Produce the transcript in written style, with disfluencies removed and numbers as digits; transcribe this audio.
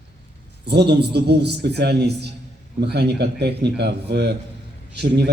Згодом здобув спеціальність механіка-техніка в Чернівецькому.